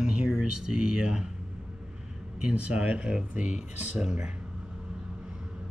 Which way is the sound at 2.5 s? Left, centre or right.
Right.